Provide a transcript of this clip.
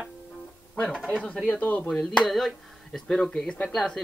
Bueno, eso sería todo por el día de hoy. Espero que esta clase